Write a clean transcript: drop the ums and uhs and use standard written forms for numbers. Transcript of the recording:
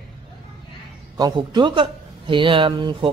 Còn phuộc trước á, thì phuộc.